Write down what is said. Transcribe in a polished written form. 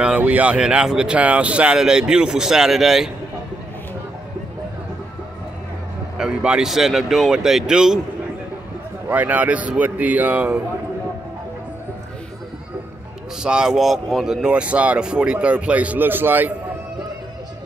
We out here in Africatown, Saturday, beautiful Saturday. Everybody setting up doing what they do. Right now, this is what the sidewalk on the north side of 43rd Place looks like.